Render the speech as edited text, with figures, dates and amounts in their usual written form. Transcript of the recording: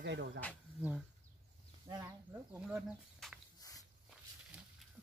Cây đồ dài. Đây này, nước cũng luôn đấy.